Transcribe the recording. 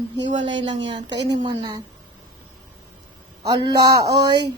Hiwalay lang yan. Kainin mo na. Allah, oy.